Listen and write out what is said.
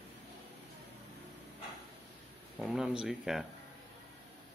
Homlemzik-e?